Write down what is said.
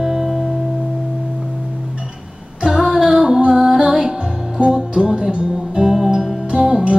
叶わないことでも本当は。